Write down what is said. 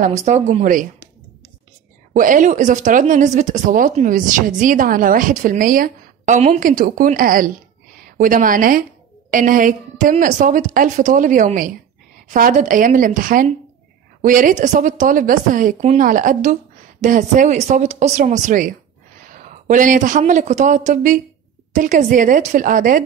على مستوى الجمهورية. وقالوا إذا افترضنا نسبة إصابات مش هتزيد على 1% أو ممكن تكون أقل، وده معناه إن هيتم إصابة 1000 طالب يوميا في عدد أيام الامتحان. ويا ريت إصابة طالب بس هيكون على قده، ده هتساوي إصابة أسرة مصرية. ولن يتحمل القطاع الطبي تلك الزيادات في الأعداد.